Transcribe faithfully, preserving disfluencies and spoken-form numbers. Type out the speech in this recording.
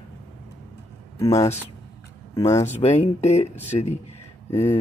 Más, más veinte sería... Eh,